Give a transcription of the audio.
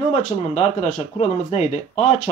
Binom açılımında arkadaşlar kuralımız neydi? A